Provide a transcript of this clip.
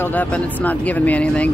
Filled up and it's not giving me anything.